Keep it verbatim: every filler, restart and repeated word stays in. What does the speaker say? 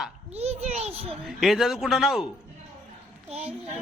ఏం చదువుకుంటున్నావు?